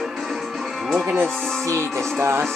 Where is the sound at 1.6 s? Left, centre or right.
Right.